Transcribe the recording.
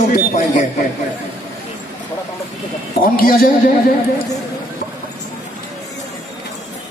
देख पाएंगे। ऑन किया जाए।